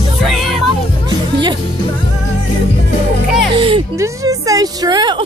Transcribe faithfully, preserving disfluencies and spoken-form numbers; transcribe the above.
Shrimp! Yeah. Who cares? Did you just say shrimp?